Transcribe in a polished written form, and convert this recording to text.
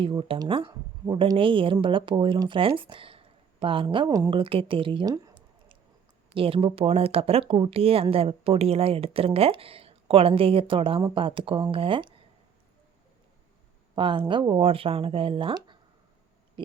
விட்டோம்னா உடனே எறும்பெல்லாம் போயிடும் ஃப்ரெண்ட்ஸ். பாருங்கள், உங்களுக்கே தெரியும். எறும்பு போனதுக்கப்புறம் கூட்டி அந்த பொடியெல்லாம் எடுத்துருங்க. குழந்தைங்க தொடாமல் பார்த்துக்கோங்க. பாருங்கள், ஓடுறானுங்க எல்லாம்.